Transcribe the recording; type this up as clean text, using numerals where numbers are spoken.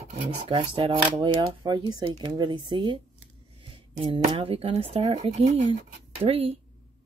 Let me scratch that all the way off for you so you can really see it. And now we're going to start again. 3.